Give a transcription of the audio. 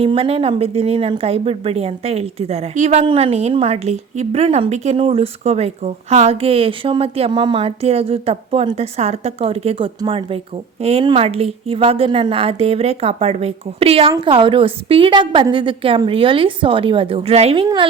ನಿಮ್ಮನ್ನೇ ನಂಬಿದ್ದೀನಿ, ನನ್ನ ಕೈ ಬಿಡ್ಬೇಡಿ ಅಂತ ಹೇಳ್ತಿದ್ದಾರೆ. ಇವಾಗ ನಾನು ಏನ್ ಮಾಡ್ಲಿ? ಇಬ್ರು ನಂಬಿಕೆನೂ ಉಳಿಸ್ಕೋಬೇಕು. ಹಾಗೆ ಯಶೋಮತಿ ಅಮ್ಮ ಮಾಡ್ತಿರೋದು ತಪ್ಪು ಅಂತ ಸಾರ್ಥಕ್ ಅವ್ರಿಗೆ ಗೊತ್ತು ಮಾಡ್ಬೇಕು. ಏನ್ ಮಾಡ್ಲಿ ಇವಾಗ? ನನ್ನ ಆ ದೇವ್ರೇ ಕಾಪಾಡ್ಬೇಕು. ಪ್ರಿಯಾಂಕಾ ಅವರು ಸ್ಪೀಡಾಗಿ ಬಂದಿದ್ದಕ್ಕೆ I am really sorry. ಅದು ಡ್ರೈವಿಂಗ್ ನಲ್ಲಿ.